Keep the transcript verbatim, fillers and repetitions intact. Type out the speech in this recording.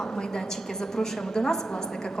Майданчики запрошуємо до нас власника.